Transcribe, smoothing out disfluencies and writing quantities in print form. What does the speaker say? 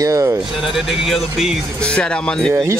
Yeah. Shout out that nigga Yella Beezy, man. Shout out my nigga. Yeah, he